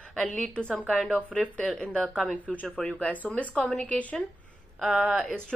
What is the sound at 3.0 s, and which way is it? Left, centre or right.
Speech, left.